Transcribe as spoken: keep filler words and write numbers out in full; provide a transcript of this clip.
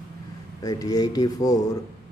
Right, eighty four.